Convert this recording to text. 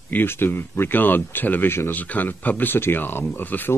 Used to regard television as a kind of publicity arm of the film.